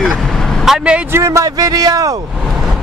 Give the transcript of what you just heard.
I made you in my video!